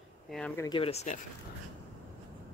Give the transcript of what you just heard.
And I'm going to give it a sniff.